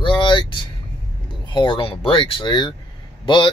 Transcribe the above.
Right, a little hard on the brakes there, but